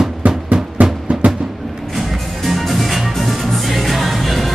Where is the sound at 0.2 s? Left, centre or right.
Right.